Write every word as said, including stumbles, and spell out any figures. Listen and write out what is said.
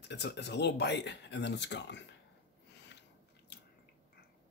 It's a, it's a little bite and then it's gone.